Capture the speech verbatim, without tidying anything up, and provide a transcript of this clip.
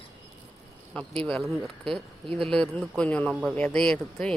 அப்படி வளர்ந்துருக்கு. இதிலிருந்து கொஞ்சம் நம்ம விதைய எடுத்து.